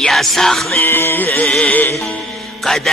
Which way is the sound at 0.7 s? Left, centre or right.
Left.